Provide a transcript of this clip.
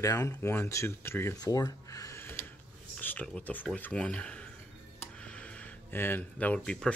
Down 1, 2, 3, and 4. Start with the fourth one, and that would be perfect.